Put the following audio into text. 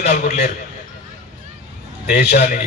నలుగురు లేరు. దేశాన్ని.